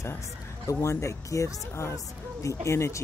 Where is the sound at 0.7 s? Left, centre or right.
Left.